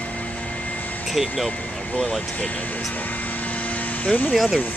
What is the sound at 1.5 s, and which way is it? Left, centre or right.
Speech, left.